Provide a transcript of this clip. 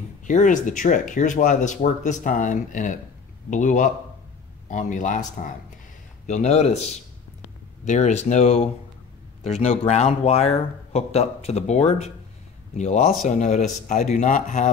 Here is the trick. Here's why this worked this time and it blew up on me last time. You'll notice there's no ground wire hooked up to the board. And you'll also notice I do not have